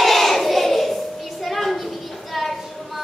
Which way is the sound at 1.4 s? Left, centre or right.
Centre.